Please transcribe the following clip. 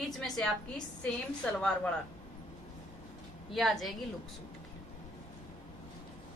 बीच में से आपकी सेम सलवार वाला ये आ जाएगी लुक सूट की।